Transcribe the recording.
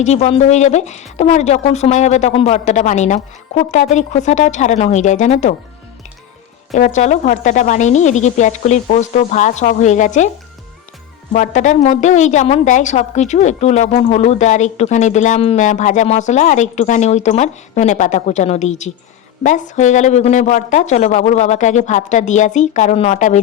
নিজেই বন্ধ হয়ে যাবে। তোমার যখন সময় হবে তখন ভর্তাটা বানিয়ে নাও, খুব তাড়াতাড়ি খোসাটাও ছাড়ানো হয়ে যায় জানো তো। এবার চলো ভর্তাটা বানিয়ে নিই। এদিকে পেঁয়াজকলির পোস্ত ভাত সব হয়ে গেছে। ভর্তাটার মধ্যে ওই যেমন দেয় সব কিছু, একটু লবণ হলুদ আর একটুখানি দিলাম ভাজা মশলা, আর একটুখানি ওই তোমার ধনে পাতা কুচানো দিয়েছি। ব্যাস হয়ে গেল বেগুনের ভর্তা। চলো বাবুর বাবাকে আগে ভাতটা দিয়ে আসি, কারণ 9টা বেজে।